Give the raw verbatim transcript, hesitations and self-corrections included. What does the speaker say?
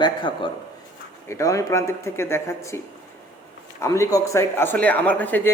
ব্যাখ্যা করো। এটাও আমি প্রান্তিক থেকে দেখাচ্ছি। আম্লিক অক্সাইড, আসলে আমার কাছে যে।